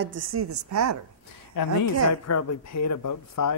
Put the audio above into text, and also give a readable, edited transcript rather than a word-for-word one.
To see this pattern. And these I probably paid about $5.